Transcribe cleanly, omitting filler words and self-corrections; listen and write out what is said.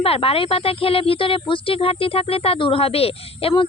বারই পাতা খেলে ভিতরে পুষ্টির ঘাটতি থাকলে তা দূর হবে এবং।